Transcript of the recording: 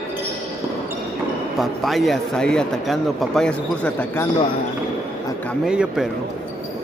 Papayas ahí atacando, Papayas y Fuerza atacando a Camello, pero.